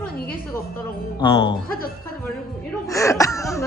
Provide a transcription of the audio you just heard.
이길 수가 없더라고. 어떡하지 어떡하지 말고 이러고.